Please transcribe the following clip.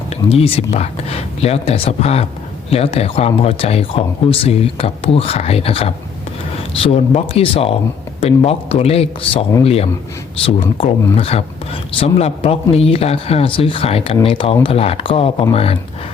ถึง 20 บาท แล้วแต่สภาพแล้วแต่ความพอใจของผู้ซื้อกับผู้ขายนะครับ ส่วนบล็อกที่ 2 เป็นบล็อกตัวเลข 2 เหลี่ยมศูนย์กลมนะครับสำหรับบล็อกนี้ราคาซื้อขายกันในท้องตลาดก็ประมาณ